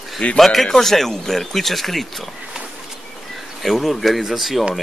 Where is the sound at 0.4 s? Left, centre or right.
Centre.